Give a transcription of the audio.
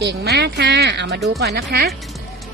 ก่งมากค่ะ เอามาดูก่อนนะคะ